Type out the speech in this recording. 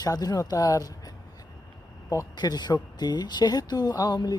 স্বাধীনতার পক্ষের শক্তি, সেহেতু আওয়ামী লীগ।